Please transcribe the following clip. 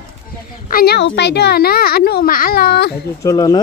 Anh nhớ ủ bay đưa nè, anh nụ mà lo.